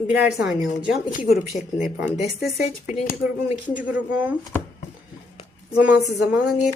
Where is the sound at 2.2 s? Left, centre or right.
Centre.